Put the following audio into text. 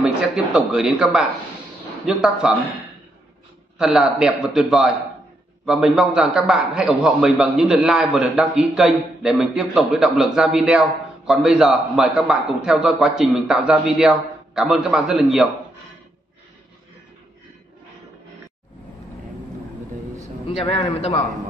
Mình sẽ tiếp tục gửi đến các bạn những tác phẩm thật là đẹp và tuyệt vời. Và mình mong rằng các bạn hãy ủng hộ mình bằng những lượt like và lượt đăng ký kênh để mình tiếp tục lấy động lực ra video. Còn bây giờ mời các bạn cùng theo dõi quá trình mình tạo ra video. Cảm ơn các bạn rất là nhiều. Xin chào mấy anh, mình Tâm Bảo.